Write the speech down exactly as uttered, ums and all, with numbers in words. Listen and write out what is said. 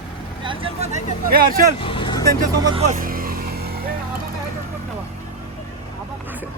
हे हर्षल, तू त्यांच्यासोबत बस.